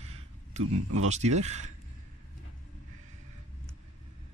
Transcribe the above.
Toen was die weg.